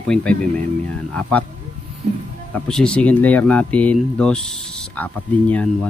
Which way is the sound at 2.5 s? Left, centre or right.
Centre.